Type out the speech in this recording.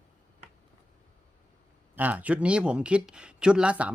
ชุดนี้ผมคิดชุดละ